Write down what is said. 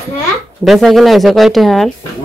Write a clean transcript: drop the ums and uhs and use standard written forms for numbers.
বেচা কিনা হয়েছে কয়টা হার?